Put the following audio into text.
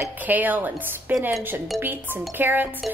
Like kale and spinach and beets and carrots.